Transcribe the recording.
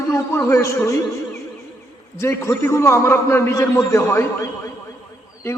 উপর হয়ে শুই, যে ক্ষতিগুলো আমার আপনার নিজের মধ্যে হয়।